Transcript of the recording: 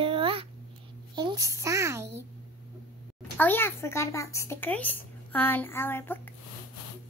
Inside. Oh yeah, I forgot about stickers on our book.